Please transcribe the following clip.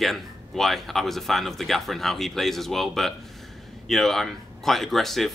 Again, why I was a fan of the gaffer and how he plays as well. But, you know, I'm quite aggressive.